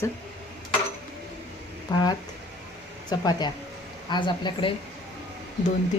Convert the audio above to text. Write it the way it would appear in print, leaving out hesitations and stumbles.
भात, चपात्या. आज आपल्याकडे 2-3.